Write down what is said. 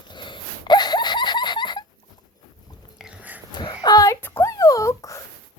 Artık o yok.